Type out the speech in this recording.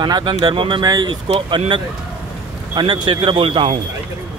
सनातन धर्म में मैं इसको अन्न क्षेत्र बोलता हूँ।